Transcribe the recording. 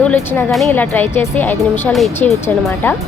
వచ్చినా కానీ ఇలా ట్రై చేసి 5 నిమిషాలు ఇచ్చి అనమాట.